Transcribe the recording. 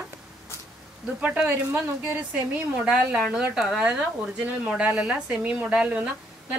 ദുപ്പട്ട വരുമ്പോൾ നോക്കി ഒരു സെമി മൊഡാലിലാണ് കേട്ടോ. അതായത് ഒറിജിനൽ മൊഡാലല്ല, സെമി മൊഡാലിൽ വന്ന.